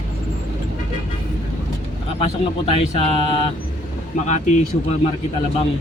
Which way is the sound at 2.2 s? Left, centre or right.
Left.